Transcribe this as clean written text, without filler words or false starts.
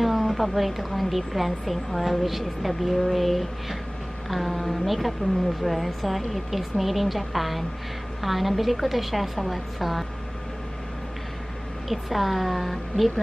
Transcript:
Yung paborito kong deep cleansing oil, which is the Biore Makeup Remover. So, it is made in Japan. Nabili ko to siya sa Watson. It's a deep